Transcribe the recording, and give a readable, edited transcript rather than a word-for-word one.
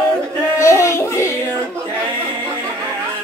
Birthday, dear Dan.